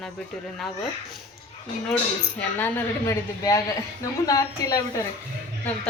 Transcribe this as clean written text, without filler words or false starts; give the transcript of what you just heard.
ಬಿಟ್ಟಿವ್ರಿ ನಾವು. ಈಗ ನೋಡ್ರಿ, ಎಲ್ಲಾನು ರೆಡಿ ಮಾಡಿದ್ವಿ ಬ್ಯಾಗ್. ನಮ್ಮ 4 ಚೀಲ ಬಿಟ್ಟರಿ ನಮ್ಮ.